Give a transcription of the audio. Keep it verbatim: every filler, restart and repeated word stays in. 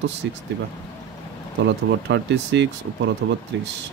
Six দিবা। তলত হ'ব থাৰ্টি ছিক্স, ওপৰত হ'ব ত্ৰিছ।